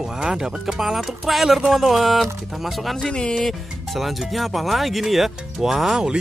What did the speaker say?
Wah, dapat kepala truk trailer teman-teman. Kita masukkan sini. Selanjutnya apa lagi nih ya? Wow,